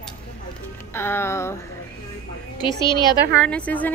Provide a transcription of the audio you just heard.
Oh. Do you see any other harnesses in